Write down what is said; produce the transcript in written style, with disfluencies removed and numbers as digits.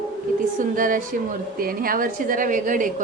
किती सुंदर अशी मूर्ती आहे आणि ह्या वर्षी जरा वेगळं.